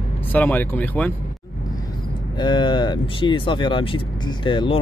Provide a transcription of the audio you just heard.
السلام عليكم الاخوان. مشي صافي، راه مشيت بدلت.